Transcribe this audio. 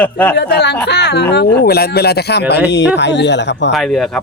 เหลือแต่หลังคาแล้วเนาะ โอ้เวลาจะข้ามไปนี่พายเรือเหรอครับพ่อ พายเรือครับ